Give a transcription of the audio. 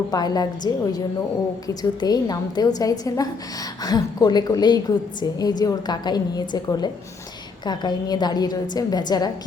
পায়ে লাগছে, ওই জন্য ও কিছুতেই নামতেও চাইছে না, কোলে কোলেই ঘুরছে। এই যে ওর কাকাই নিয়েছে কোলে, কাকাই নিয়ে দাঁড়িয়ে রয়েছে বেচারা।